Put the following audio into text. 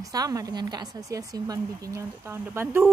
Sama dengan Kak Sasia simpan bijinya untuk tahun depan. Tuh.